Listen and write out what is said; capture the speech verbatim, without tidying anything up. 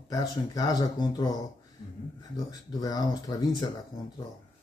Perso in casa contro, Mm-hmm. dovevamo stravincerla contro.